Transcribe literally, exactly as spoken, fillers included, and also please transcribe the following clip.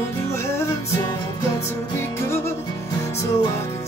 New heaven, so I've got to be good, so I can.